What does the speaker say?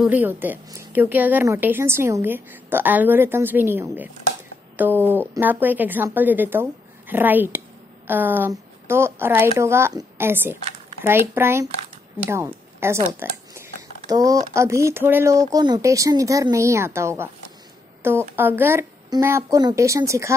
ज़रूरी होते हैं, क्योंकि अगर नोटेशंस नहीं होंगे तो एल्गोरिथम्स भी नहीं होंगे। तो मैं आपको एक एग्जांपल दे देता हूँ। राइट, तो राइट होगा ऐसे, right prime down, ऐसा होता है। तो अभी थोड़े लोगों को नोटेशन इधर नहीं आता होगा, तो अगर मैं आपको नोटेशन सिखा